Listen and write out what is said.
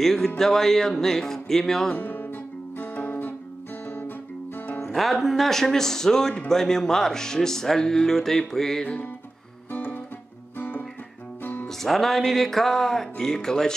Их довоенных имен. Над нашими судьбами марши, салюты и пыль. За нами века и клочки.